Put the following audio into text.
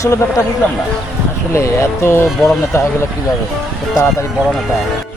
আসলে ব্যাপারটা বুঝলাম না। আসলে এত বড় নেতা হয়ে গেল কিভাবে? খুব তাড়াতাড়ি বড় নেতা হয়ে গেল।